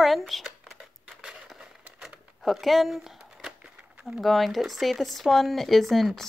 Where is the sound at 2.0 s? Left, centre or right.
Centre.